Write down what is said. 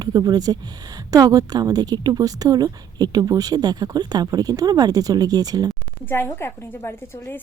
ঢুকে পড়েছে। তো অগত্যা আমাদেরকে একটু বসতে হলো, একটু বসে দেখা করে তারপরে কিন্তু আমরা বাড়িতে চলে গিয়েছিলাম। যাই হোক, এখন এই যে বাড়িতে চলে।